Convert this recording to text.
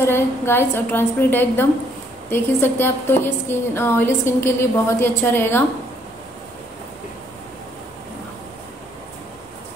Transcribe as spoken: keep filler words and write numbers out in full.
है गाइस और ट्रांसपेरेंट है एकदम, देख ही सकते हैं आप। तो ये skin oily skin के लिए बहुत ही अच्छा रहेगा।